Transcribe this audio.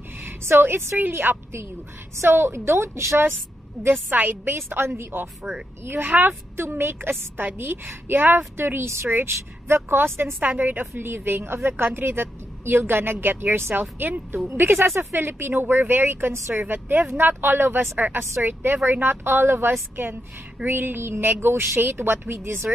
So it's really up to you. So don't just decide based on the offer. You have to make a study. You have to research the cost and standard of living of the country that you're gonna get yourself into. Because as a Filipino, we're very conservative. Not all of us are assertive, or not all of us can really negotiate what we deserve.